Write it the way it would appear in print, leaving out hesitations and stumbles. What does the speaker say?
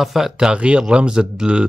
تغيير رمز.